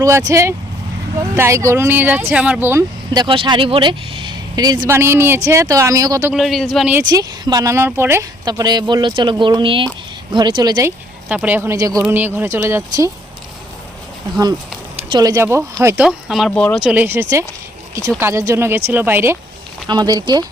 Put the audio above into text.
গরু আছে, তাই গরু নিয়ে যাচ্ছে আমার বোন। দেখো শাড়ি পরে রিলস বানিয়ে নিয়েছে, তো আমিও কতগুলো রিলস বানিয়েছি। বানানোর পরে তারপরে বললো চলো গরু নিয়ে ঘরে চলে যাই। তারপরে এখন এই যে গরু নিয়ে ঘরে চলে যাচ্ছি, এখন চলে যাব হয়তো। আমার বড় চলে এসেছে, কিছু কাজের জন্য গেছিলো বাইরে আমাদেরকে।